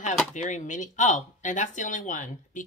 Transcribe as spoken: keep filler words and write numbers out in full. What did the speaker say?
I have very many. Oh, and that's the only one.